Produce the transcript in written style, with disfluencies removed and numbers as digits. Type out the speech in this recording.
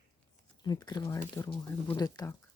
Відкриваю дороги, буде так.